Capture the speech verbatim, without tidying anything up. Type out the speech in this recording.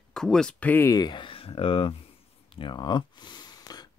Q S P, äh, ja.